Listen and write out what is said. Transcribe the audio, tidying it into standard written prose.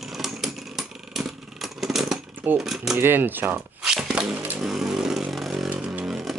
お、2連チャン。